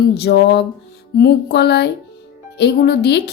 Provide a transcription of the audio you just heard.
যব, মুগ কলাই এগুলো দিয়ে।